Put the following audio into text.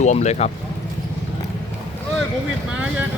รวมเลยครับ เอ้ยโควิดมาแยก